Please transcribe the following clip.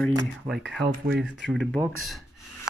Already like halfway through the box.